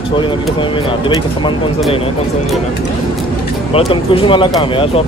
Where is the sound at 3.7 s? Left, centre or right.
Centre.